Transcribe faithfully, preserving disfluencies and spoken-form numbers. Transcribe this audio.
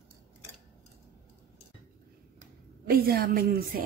Bây giờ mình sẽ